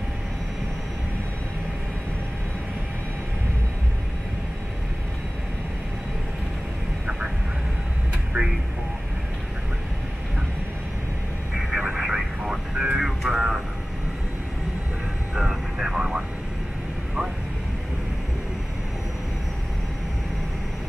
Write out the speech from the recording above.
Number 342. Number 342, and standby 1. Right.